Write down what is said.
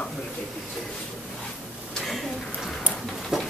I'm gonna take these.